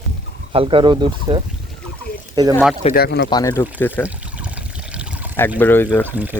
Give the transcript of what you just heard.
হালকা রোদ উঠছে। এই যে মাঠ থেকে এখনো পানি ঢুকতেছে একবার ওই যে ওখান থেকে।